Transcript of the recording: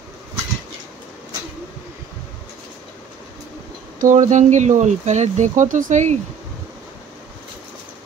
तोड़ देंगे लोल, पहले देखो तो सही।